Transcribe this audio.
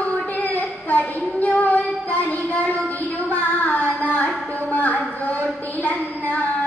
കടിഞ്ഞൂൽ കനികളുതിരുമാ നാട്ടുമാഞ്ചോട്ടിലന്നാ.